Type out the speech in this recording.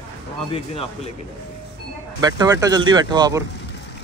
वहाँ भी एक दिन आपको लेके जाते हैं। बैठो बैठो जल्दी बैठो आप। और।